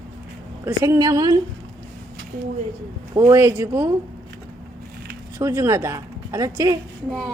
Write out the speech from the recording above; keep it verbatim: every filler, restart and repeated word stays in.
그 생명은 보호해주고. 보호해주고 소중하다. 알았지? 네.